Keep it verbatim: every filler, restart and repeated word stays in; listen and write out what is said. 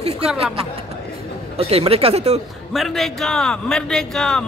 Tukar lambang. Okey, merdeka satu. Merdeka, merdeka.